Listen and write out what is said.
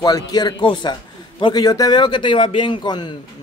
Cualquier cosa. Porque yo te veo que te ibas bien con